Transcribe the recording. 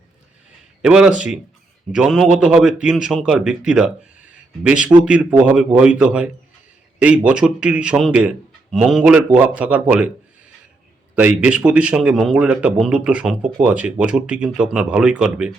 এবার আসছি, জন্মগতভাবে 3 সংখ্যার ব্যক্তিরা বৃহস্পতির প্রভাবে প্রভাবিত হয়। এই বছরটির সঙ্গে মঙ্গলের প্রভাব থাকার ফলে, তাই বৃহস্পতির সঙ্গে মঙ্গলের একটা বন্ধুত্ব সম্পর্ক আছে, বছরটি কিন্তু আপনার ভালোই কাটবে।